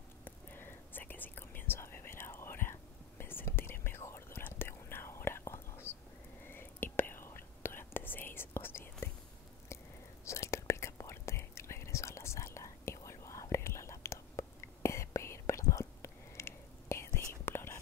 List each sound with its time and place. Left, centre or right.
0.2 s whispering: left
9.7 s whispering: left